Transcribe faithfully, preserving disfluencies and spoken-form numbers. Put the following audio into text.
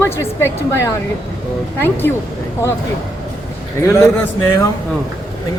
Much respect to my Aryan. Thank you, all of you. എങ്ങനെയുണ്ട്? എല്ലാവരുടെ സ്നേഹം. ആ.